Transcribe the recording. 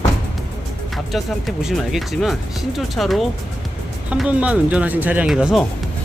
앞좌석 상태 보시면 알겠지만 신조차로 한 번만 운전하신 차량이라서.